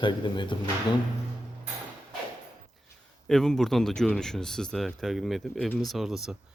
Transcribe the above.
Təqdim edim buradan. Evin buradan da görünüşünü sizlərə təqdim edim. Evimiz hardasa.